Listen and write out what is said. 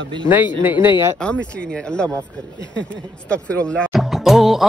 नहीं नहीं नहीं, हम इसलिए नहीं आए, अल्लाह माफ करे, अस्तगफिरुल्लाह।